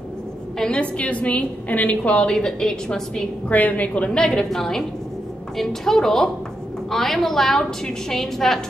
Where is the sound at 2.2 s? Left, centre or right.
Centre.